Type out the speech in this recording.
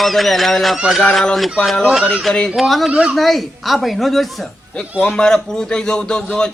તો વહેલા વહેલા પગાર આલો, ઉપાર આલો કરી કરી. કોનો દોષ નહીં, આ ભાઈનો દોષ છે. એ કોમ મારે પૂરું થઈ જવું તો જો.